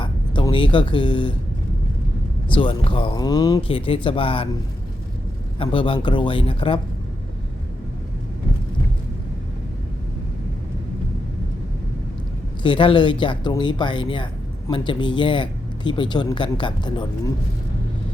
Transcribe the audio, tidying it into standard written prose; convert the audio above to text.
ตรงนี้ก็คือ ส่วนของเขตเทศบาล อำเภอบางกรวยนะครับ คือถ้าเลยจากตรงนี้ไปเนี่ยมันจะมีแยกที่ไปชนกันกับถนน